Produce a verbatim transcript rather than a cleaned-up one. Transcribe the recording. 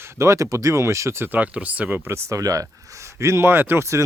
Давайте подивимося, що цей трактор з себе представляє. Він має трьохциліндровий.